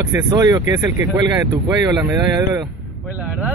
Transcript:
Accesorio que es el que cuelga de tu cuello la medalla de oro. Pues la verdad.